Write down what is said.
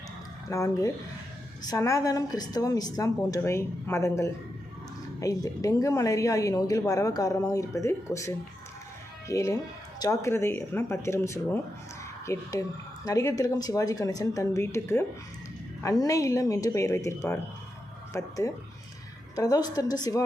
4. சனாதனம், கிறிஸ்தவம், இஸ்லாம் போன்றவை மதங்கள். 5. டெங்கு, மலேரியா ஆகிய நோய்கள் பரவ காரணமாக இருப்பது கொசு. 7. ஜாக்கிரதை அப்படின்னா பத்திரம்னு சொல்லுவோம். 8. நடிகர் திலகம் சிவாஜி கணேசன் தன் வீட்டுக்கு அன்னை இல்லம் என்று பெயர் வைத்திருப்பார். 10. பிரதோஷத்தன்று சிவ.